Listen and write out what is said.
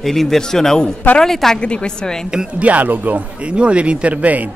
E l'inversione a U. Parole tag di questo evento. Dialogo. In uno degli interventi